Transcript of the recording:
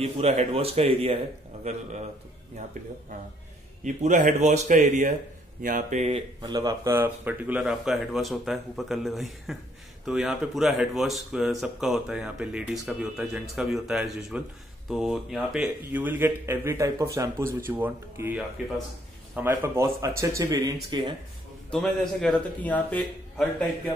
ये पूरा head wash का एरिया है, अगर तो यहाँ पे ले, हाँ, ये पूरा हेड वॉश का एरिया है। यहाँ पे मतलब आपका पर्टिकुलर आपका हेड वॉश होता है, ऊपर कर ले भाई। तो यहाँ पे पूरा हेड वॉश सबका होता है, यहाँ पे लेडीज का भी होता है, जेंट्स का भी होता है एज यूजुअल। तो यहाँ पे you will get every type of shampoos which you want, कि आपके पास, हमारे पास बहुत अच्छे अच्छे वेरिएंट्स के हैं। तो मैं जैसे कह रहा था कि यहाँ पे हर टाइप के।